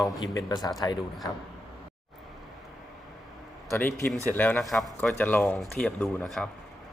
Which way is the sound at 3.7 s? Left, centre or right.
Centre.